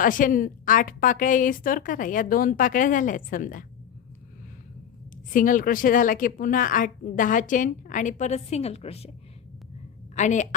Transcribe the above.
असे 8 पाकळ्या येईस्तोवर करा. या 2 पाकळ्या झाल्या आहेत समजा. सिंगल क्रोशे झाला की पुन्हा 8-10 चेन आणि परत सिंगल क्रोशे. आणि.